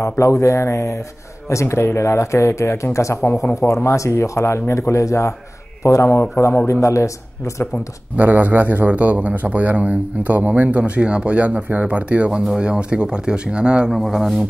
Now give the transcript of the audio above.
Aplauden, es increíble. La verdad es que aquí en casa jugamos con un jugador más y ojalá el miércoles ya podamos brindarles los tres puntos. Darle las gracias sobre todo porque nos apoyaron en todo momento, nos siguen apoyando al final del partido cuando llevamos 5 partidos sin ganar, no hemos ganado ningún.